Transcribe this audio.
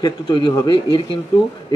ক্ষেত্র তৈরি হবে, এর কিন্তু।